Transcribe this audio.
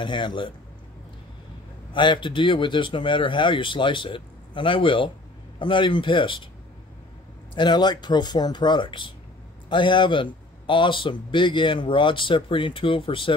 Handle it. I have to deal with this no matter how you slice it, and I will. I'm not even pissed. And I like Proform products. I have an awesome big end rod separating tool for